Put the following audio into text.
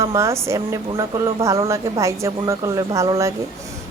মাছ এমনি বোনা করলেও ভালো লাগে, ভাইজা বোনা করলে ভালো লাগে।